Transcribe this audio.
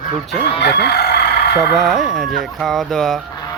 ঘুরছে। দেখুন সবাই যে খাওয়া দাওয়া।